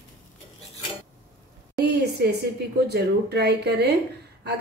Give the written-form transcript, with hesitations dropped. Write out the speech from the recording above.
इस रेसिपी को ज़रूर ट्राई करें।